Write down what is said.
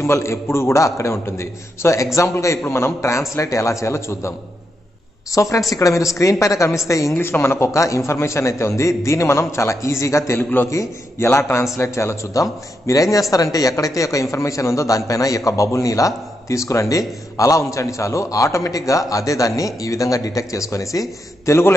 Symbol ఎప్పుడు కూడా అక్కడే ఉంటుంది. సో ఎగ్జాంపుల్గా ఇప్పుడు మనం ట్రాన్స్లేట్ ఎలా చేయాలో చూద్దాం. సో ఫ్రెండ్స్, ఇక్కడ మీరు స్క్రీన్ పైన కనిపిస్తే ఇంగ్లీష్లో మనకు ఒక ఇన్ఫర్మేషన్ అయితే ఉంది. దీన్ని మనం చాలా ఈజీగా తెలుగులోకి ఎలా ట్రాన్స్లేట్ చేయాలో చూద్దాం. మీరు ఏం చేస్తారంటే ఎక్కడైతే యొక్క ఇన్ఫర్మేషన్ ఉందో దానిపైన ఈ యొక్క బబుల్ని ఇలా తీసుకురండి, అలా ఉంచండి చాలు. ఆటోమేటిక్గా అదే దాన్ని ఈ విధంగా డిటెక్ట్ చేసుకునేసి తెలుగులో.